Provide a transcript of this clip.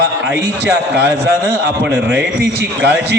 आईच्या काळजानं आपण रयतेची काळजी.